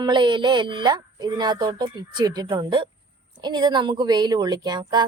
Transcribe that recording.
നമ്മൾ ഇലയെല്ലാം ഇതിനകത്തോട്ട് പിച്ചിട്ടിട്ടുണ്ട്. ഇനി ഇത് നമുക്ക് വെയിൽ കൊള്ളിക്കാം.